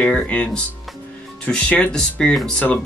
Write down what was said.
To share the spirit of celebration.